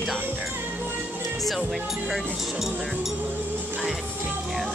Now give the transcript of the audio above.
Doctor. So when he hurt his shoulder, I had to take care of